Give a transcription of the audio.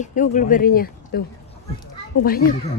Ini blueberry-nya tuh. Oh, banyak.